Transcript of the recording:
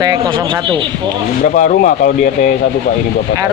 01. Oh, berapa rumah kalau di RT 1 Pak ini Bapak?